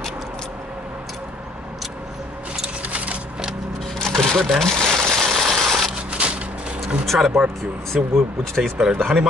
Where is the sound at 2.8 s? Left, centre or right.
Right.